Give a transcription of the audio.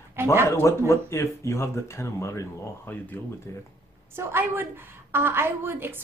And But what if you have that kind of mother-in-law? How you deal with it? So I would.